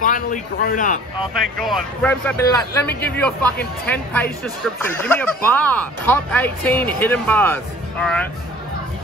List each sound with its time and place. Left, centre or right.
0.0 s speech: left
1.6 s speech: centre